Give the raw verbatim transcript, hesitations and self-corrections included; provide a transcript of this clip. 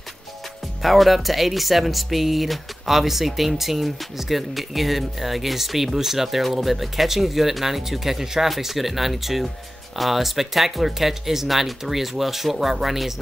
Powered up to eighty-seven speed. Obviously, theme team is going to get, get, him, uh, get his speed boosted up there a little bit, but catching is good at ninety-two. Catching traffic is good at ninety-two. Uh, spectacular catch is ninety-three as well. Short route running is